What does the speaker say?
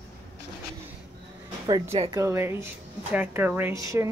For decoration.